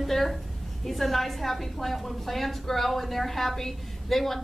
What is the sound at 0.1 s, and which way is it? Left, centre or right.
A woman's voice, centre.